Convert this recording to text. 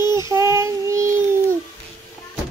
Hurry.